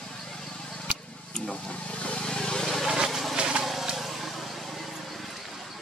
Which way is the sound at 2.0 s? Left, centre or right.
Left.